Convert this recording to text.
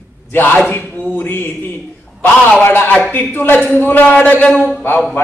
జాజిపూరీతి పావడ అట్టిట్టుల చిందులాడగను.